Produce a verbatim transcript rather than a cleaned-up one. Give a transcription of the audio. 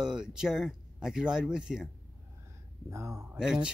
Chair, I could ride with you. No, I can't.